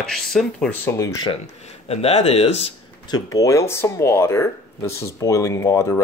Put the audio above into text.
Much simpler solution, and that is to boil some water. This is boiling water.